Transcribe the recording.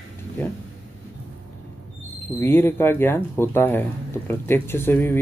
ठीक है। वीर का ज्ञान होता है तो प्रत्यक्ष से भी।